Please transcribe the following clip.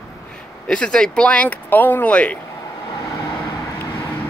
This is a blank only.